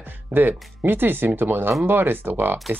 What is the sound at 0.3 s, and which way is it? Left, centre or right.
Speech, right.